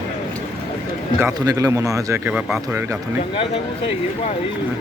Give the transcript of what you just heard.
গাঁথনিগুলো মনে হয় যে একেবারে পাথরের গাঁথনি।